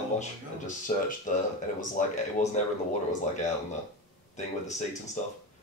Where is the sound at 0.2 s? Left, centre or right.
Left.